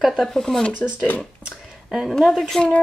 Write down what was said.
Forgot that Pokemon existed. And another trainer.